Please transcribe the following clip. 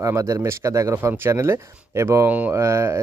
আমাদের Mishkat agro farm চ্যানেলে। এবং